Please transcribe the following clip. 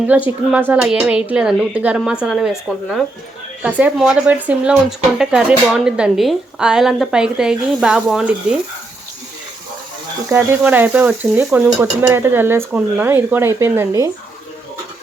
ఇందులో చికెన్ మసాలా ఏం వేయట్లేదండి, ఉత్తి గరం మసాలానే వేసుకుంటున్నా. కాసేపు మూత పెట్టి సిమ్లో ఉంచుకుంటే కర్రీ బాగుండిద్దండి. ఆయిల్ అంతా పైకి తెగి బాగా బాగుండిద్ది. ఈ కర్రీ కూడా అయిపోయి వచ్చింది. కొంచెం కొత్తిమీర అయితే జల్లేసుకుంటున్నా. ఇది కూడా అయిపోయిందండి.